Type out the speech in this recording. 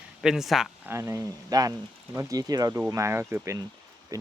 เป็นสระในด้านเมื่อกี้ที่เราดูมาก็คือเป็น